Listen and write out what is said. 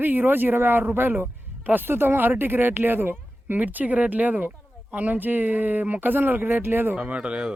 ఈరోజు 26 రూపాయలు. ప్రస్తుతం అరటికి రేట్ లేదు, మిర్చికి రేట్ లేదు, నుంచి మొక్కజొన్నలకి రేట్ లేదు, టమాటా లేదు.